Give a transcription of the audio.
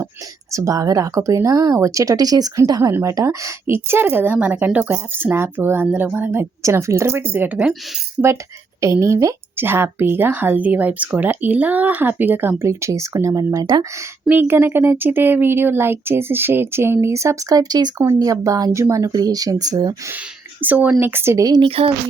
So బాగా రాకపోయినా వచ్చేటట్టు చేసుకుంటామన్నమాట. ఇచ్చారు కదా మనకంటే ఒక యాప్ స్నాప్, అందులో మనకు నచ్చిన ఫిల్టర్ పెట్టి దిగటమే. బట్ ఎనీవే హ్యాపీగా హల్దీ వైబ్స్ కూడా ఇలా హ్యాపీగా కంప్లీట్ చేసుకున్నామన్నమాట. మీకు గనక నచ్చితే వీడియో లైక్ చేసి షేర్ చేయండి, సబ్స్క్రైబ్ చేసుకోండి. అబ్బా అంజుమను creations. So next day Nikah.